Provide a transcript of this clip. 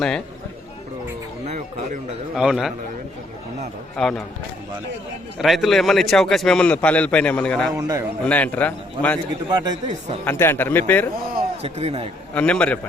ఇప్పుడు ఉన్నాయి, ఒక ఖాళీ ఉండదు. అవునా? 40,000 కొన్నారు. అవునవును. రైతులు ఏమన్నా ఇచ్చే అవకాశం ఏమన్నా పాలేల పైన ఏమన్నా ఉన్నాయి. ఉన్నాయంటారా? గిట్టుబాటు అయితే ఇస్తాం. అంతే అంటారు. మీ పేరు? చక్రీ నాయక్. నెంబర్ చెప్పండి.